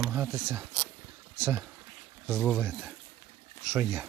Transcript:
Намагатися це зловити, що є.